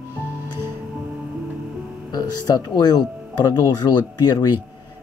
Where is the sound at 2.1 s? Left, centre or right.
Left.